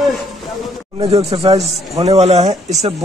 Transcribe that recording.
हमने जो एक्सरसाइज होने वाला है इससे।